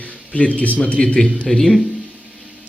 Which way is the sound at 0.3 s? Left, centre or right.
Left.